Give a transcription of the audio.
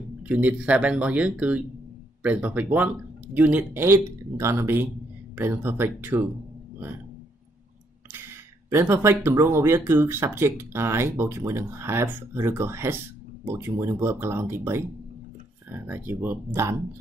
Unit 7របស់យើងគឺ present perfect 1 Unit 8 gonna be present perfect 2បាទ Present perfect ទម្រង់របស់វាគឺ subject I បូកជាមួយនឹង have ឬក៏ has បូកជាមួយនឹង verb កន្លងទី3ដែលជា verb done។